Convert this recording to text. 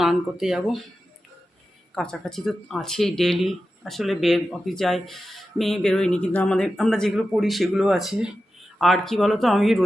স্নান করতে যাব, কাছাকাছি তো আছেই ডেলি। আসলে অফিস যায়, মেয়ে বেরোয়নি, কিন্তু আমরা যেগুলো পড়ি সেগুলো আছে। আর কি বলতো, আমি।